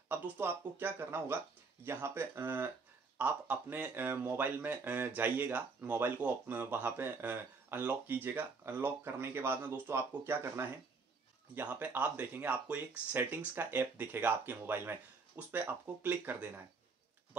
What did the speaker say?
अब दोस्तों आपको क्या करना होगा, यहाँ पे आप अपने मोबाइल में जाइएगा, मोबाइल को वहाँ पे अनलॉक कीजिएगा। अनलॉक करने के बाद में दोस्तों आपको क्या करना है, यहाँ पे आप देखेंगे आपको एक सेटिंग्स का ऐप दिखेगा आपके मोबाइल में, उस पर आपको क्लिक कर देना है।